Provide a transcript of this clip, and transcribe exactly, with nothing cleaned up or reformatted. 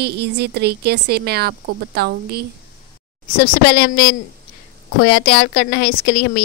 Easy तरीके से मैं आपको बताऊंगी। सबसे पहले हमने खोया तैयार करना है। इसके लिए हमें।